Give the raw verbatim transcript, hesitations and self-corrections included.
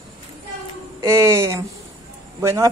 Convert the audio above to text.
Eh, bueno,